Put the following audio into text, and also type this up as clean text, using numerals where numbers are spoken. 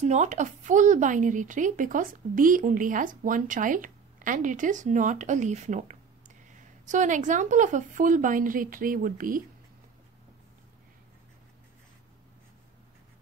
Not a full binary tree because B only has one child and it is not a leaf node. So an example of a full binary tree would be